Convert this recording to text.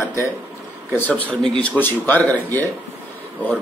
आते हैं कि सब श्रमिक इसको स्वीकार करेंगे और।